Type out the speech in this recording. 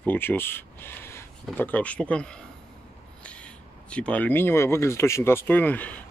Получилась вот такая вот штука. Типа алюминиевая. Выглядит очень достойно.